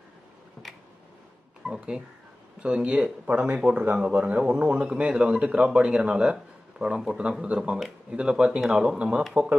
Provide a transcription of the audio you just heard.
Okay, so இங்கேயே படமே போட்டிருக்காங்க பாருங்கள். ஒன்று ஒன்றுக்குமே இதில் வந்துட்டு கிராப் பாடிங்கிறனால படம் போட்டு தான் கொடுத்துருப்பாங்க. இதில் பார்த்தீங்கனாலும் நம்ம ஃபோக்கல்